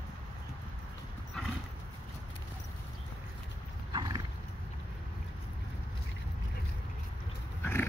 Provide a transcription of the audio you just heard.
(no speech)